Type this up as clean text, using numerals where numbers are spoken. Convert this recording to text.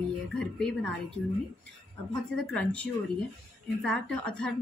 है, घर पे ही बना रखी है उन्होंने और बहुत ज़्यादा क्रंची हो रही है। इनफैक्ट अथर्व।